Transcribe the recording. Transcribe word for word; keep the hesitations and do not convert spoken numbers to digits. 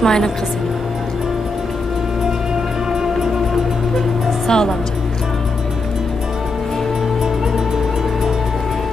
İsmail'in kızıyım. Sağ ol amca.